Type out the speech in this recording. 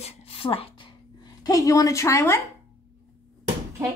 Flat. Okay, you want to try one? Okay.